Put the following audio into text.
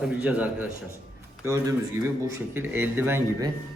Bileceğiz arkadaşlar. Gördüğümüz gibi bu şekil eldiven gibi.